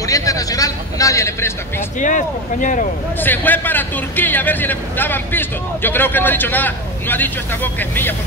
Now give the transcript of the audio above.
Oriente Nacional, nadie le presta pisto. Así es, compañero. Se fue para Turquía a ver si le daban pisto. Yo creo que no ha dicho nada, no ha dicho esta boca es mía.